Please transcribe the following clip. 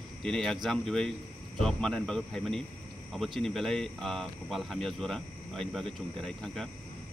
Tini exam riwi job manani bagwi phaimani, abo chini belai kopal hamya jora, aini bagwi chwng derai thangkha.